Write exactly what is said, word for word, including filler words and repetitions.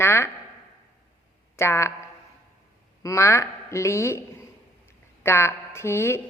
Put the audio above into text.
นะ จะ มะลิ กะทิ